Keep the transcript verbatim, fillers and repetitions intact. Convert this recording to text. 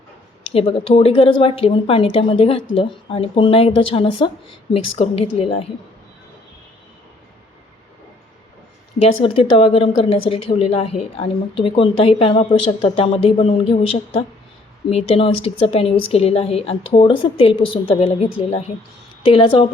हे बघा, थोडी गरज वाटली म्हणून पाणी त्यामध्ये घातलं आणि पुन्हा एकदा छान असं मिक्स करून घेतलेलं आहे. गॅसवरती तवा गरम करण्यासाठी ठेवलेला आहे आणि मग तुम्ही कोणताही पॅन वापरू शकता, त्यामध्येही बनवून घेऊ शकता. मी इथे नॉनस्टिकचा पॅन यूज केलेला आहे आणि थोडंसं तेल पुसून तव्याला घेतलेलं आहे. तेलाचा वापर.